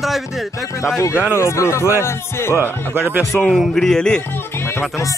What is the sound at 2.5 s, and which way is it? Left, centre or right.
Speech, right.